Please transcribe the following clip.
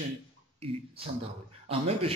I sandały. A my byśmy